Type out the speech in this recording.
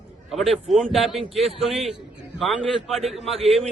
కాబట్టి phone tapping చేసుకుని కాంగ్రెస్ పార్టీకి మాకు ఏమి.